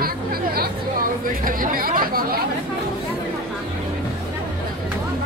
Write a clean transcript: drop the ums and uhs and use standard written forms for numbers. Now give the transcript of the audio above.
Kann ich auch zu Hause, kann ich mir auch noch mal machen.